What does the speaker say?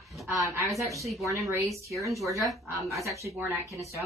I was actually born and raised here in Georgia. I was actually born at Kennestone.